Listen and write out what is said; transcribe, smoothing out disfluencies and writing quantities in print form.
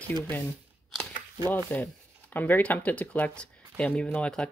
Kyubin. Love it. I'm very tempted to collect him, even though I collect